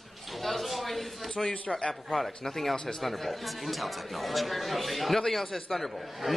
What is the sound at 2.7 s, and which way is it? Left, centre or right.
Speech, centre.